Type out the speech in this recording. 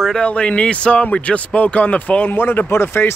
At LA Nissan, we just spoke on the phone, wanted to put a face